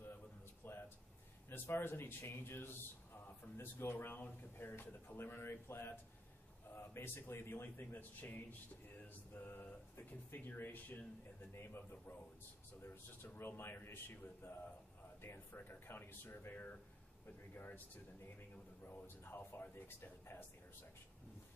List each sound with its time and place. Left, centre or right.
0.6 s a sound: left
1.5 s speech: left
3.8 s speech: left
11.5 s speech: left
13.4 s speech: left
15.2 s speech: left